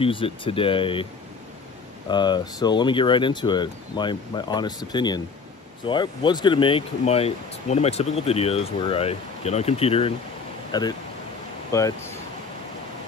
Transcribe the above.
Use it today. So let me get right into it, my honest opinion. So I was gonna make one of my typical videos where I get on computer and edit, but